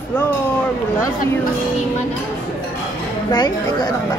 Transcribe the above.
Floor, we love you. Nay, ikaw ano ba?